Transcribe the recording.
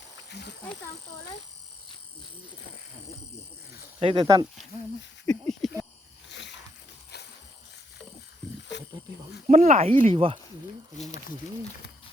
ได้สองตัวเลย เฮ้ยแต่ท่าน มันไหลอีหลีวะ